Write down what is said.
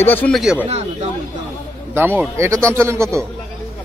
বাছুর নাকি আবার? দামর। এটার দাম চাইলেন কত?